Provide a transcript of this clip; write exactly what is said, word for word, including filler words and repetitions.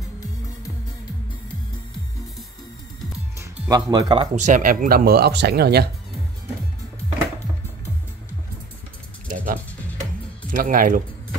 Vâng, mời các bác cùng xem, em cũng đã mở ốc sẵn rồi nha. Đẹp lắm, ngất ngay luôn.